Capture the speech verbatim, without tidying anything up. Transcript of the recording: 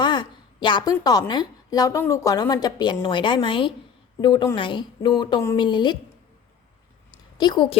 ว่าอย่าเพิ่งตอบนะ เราต้องดูก่อนว่ามันจะเปลี่ยนหน่วยได้ไหม ดูตรงไหน ดูตรงมิลลิลิตร ที่ครูเขียน